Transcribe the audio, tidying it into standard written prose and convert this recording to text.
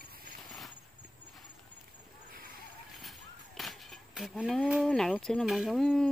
Để con nó nào lúc xưa nó mà giống.